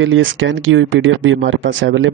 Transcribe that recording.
के लिए स्कैन की हुई PDF भी हमारे पास अवेलेबल।